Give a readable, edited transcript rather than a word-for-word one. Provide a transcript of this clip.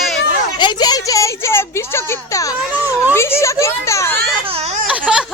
এই যে এই যে এই যে বিশ্বকিপটা, বিশ্বকিপটা।